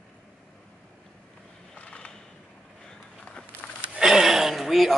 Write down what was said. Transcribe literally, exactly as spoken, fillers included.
And we